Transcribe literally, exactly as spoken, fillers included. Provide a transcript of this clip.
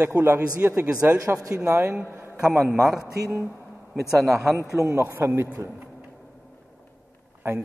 Säkularisierte Gesellschaft hinein kann man Martin mit seiner Handlung noch vermitteln. Ein